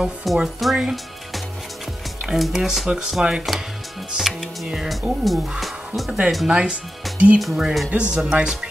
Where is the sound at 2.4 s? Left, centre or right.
Centre.